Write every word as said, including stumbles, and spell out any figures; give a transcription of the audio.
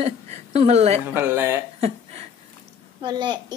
Melek. Melek. Melek.